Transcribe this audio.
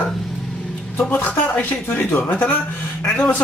ثم تختار أي شيء تريده. مثلا عندما.